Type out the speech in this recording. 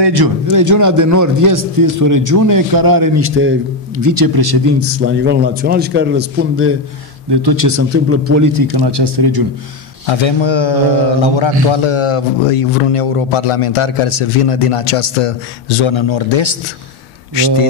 Regiuni. Regiunea de Nord-Est este o regiune care are niște vicepreședinți la nivel național și care răspunde de tot ce se întâmplă politic în această regiune. Avem la ora actuală vreun europarlamentar care să vină din această zonă nord-est? Știți?